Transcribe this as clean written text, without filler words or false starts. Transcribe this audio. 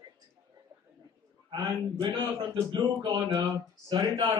And winner from the blue corner, Sarita.